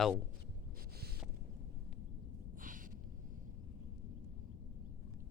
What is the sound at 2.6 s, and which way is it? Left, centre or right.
Snort, right.